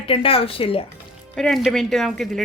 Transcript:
വഴറ്റേണ്ട ആവശ്യമില്ല. ഒരു 2 മിനിറ്റ് നമുക്കിതിൽ.